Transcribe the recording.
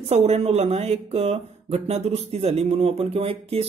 94ला ना एक घटना दुरुस्ती झाली म्हणून आपण किंवा एक केस.